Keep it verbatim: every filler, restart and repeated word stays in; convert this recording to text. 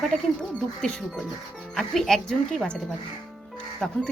নৌকাটা কিন্তু ডুবতে শুরু করলো, আর তুই একজনকেই বাঁচাতে পারবি। তখন তুই।